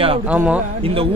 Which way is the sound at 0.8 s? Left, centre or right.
Right.